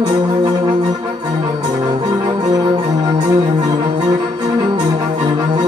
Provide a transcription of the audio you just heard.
(no speech)